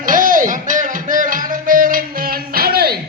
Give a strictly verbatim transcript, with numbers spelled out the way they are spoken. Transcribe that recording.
ஏய். நன்னே நன்னே நானே நன்னே. அடே.